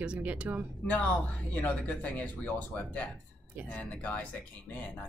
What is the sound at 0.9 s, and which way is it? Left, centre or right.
Speech, centre.